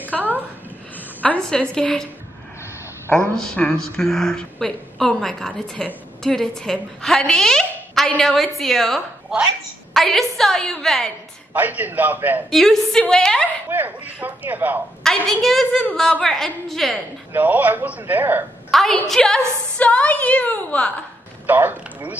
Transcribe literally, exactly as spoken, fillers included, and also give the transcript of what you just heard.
Call? I'm so scared. I'm so scared. Wait, oh my god, it's him. Dude, it's him. Honey, I know it's you. What? I just saw you vent. I did not vent. You swear? Where? What are you talking about? I think it was in lower engine. No, I wasn't there. I just saw you. Dark blue.